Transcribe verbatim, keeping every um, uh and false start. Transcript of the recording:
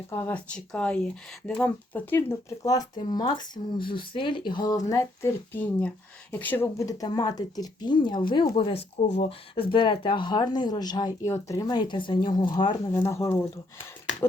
Яка вас чекає, де вам потрібно прикласти максимум зусиль і головне терпіння. Якщо ви будете мати терпіння, ви обов'язково зберете гарний врожай і отримаєте за нього гарну винагороду.